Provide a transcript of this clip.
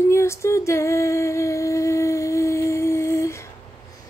Yesterday.